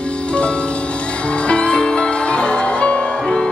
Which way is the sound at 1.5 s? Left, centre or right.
Left.